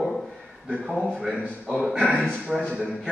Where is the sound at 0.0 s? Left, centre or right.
Centre.